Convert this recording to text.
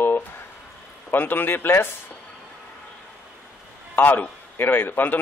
19 + 6 25, 19.